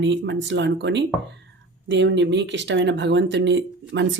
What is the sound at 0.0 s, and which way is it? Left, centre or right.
Speech, right.